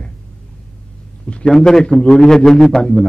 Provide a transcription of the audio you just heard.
उसके अंदर एक कमजोरी है, जल्दी पानी बना।